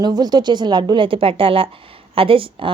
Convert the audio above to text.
నువ్వులతో చేసిన లడ్డూలు అయితే పెట్టాలా. అదే.